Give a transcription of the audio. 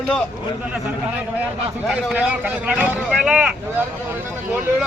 26 26 రూపాయల.